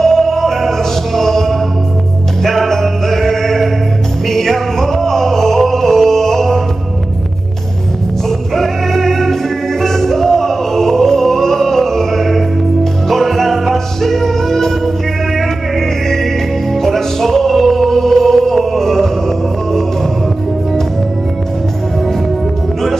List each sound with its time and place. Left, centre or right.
0.0 s music: centre
8.5 s music: centre
16.7 s music: centre